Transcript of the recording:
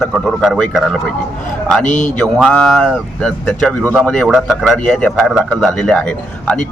कठोर कारवाई करायला पाहिजे. आणि जेव्हा त्याच्या विरोधामध्ये एवढ्या तक्रारी आहेत, FIR दाखल झालेल्या आहेत आणि.